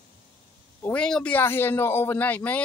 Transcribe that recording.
But we ain't gonna be out here no overnight, man.